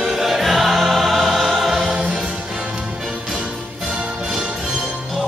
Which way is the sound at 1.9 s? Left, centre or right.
Right.